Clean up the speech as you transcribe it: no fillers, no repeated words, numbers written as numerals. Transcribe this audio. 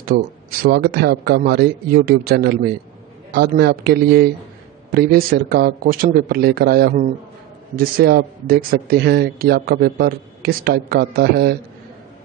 तो स्वागत है आपका हमारे YouTube channel में। आज मैं आपके लिए प्रीवियस ईयर का क्वेश्चन पेपर लेकर आया हूं, जिससे आप देख सकते हैं कि आपका पेपर किस टाइप का आता है।